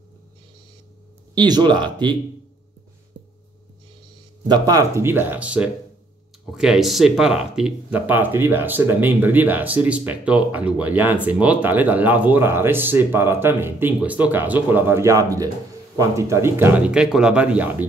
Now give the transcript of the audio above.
Isolati da parti diverse, ok? Separati da parti diverse, da membri diversi rispetto all'uguaglianza, in modo tale da lavorare separatamente, in questo caso con la variabile quantità di carica e con la variabile.